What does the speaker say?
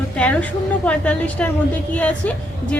13 0 45টার মধ্যে কি আছে? যে